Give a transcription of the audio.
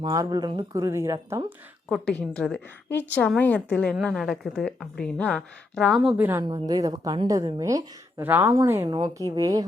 மார்பிலிருந்து குருதி ரத்தம் கொட்டுகின்றது. இச்சமயத்தில் என்ன நடக்குது அப்படின்னா, ராமபிரான் வந்து இதை கண்டதுமே ராவணனை நோக்கி வேக.